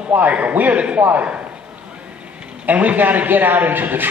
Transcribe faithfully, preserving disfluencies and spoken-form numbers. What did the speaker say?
Choir. We are the choir. And we've got to get out into the